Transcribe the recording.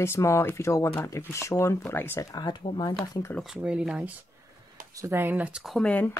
This more if you don't want that to be shown, but like I said, I don't mind. I think it looks really nice. So then let's come in.